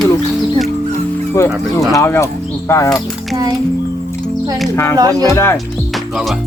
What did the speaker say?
ลูก เพื่อลูกสาวแล้วลูกชายแล้ว ใช่ ห่างคนไม่ได้ ร้อนปะ